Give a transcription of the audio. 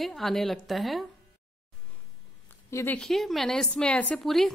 आने लगता है। ये देखिए, मैंने इसमें ऐसे पूरी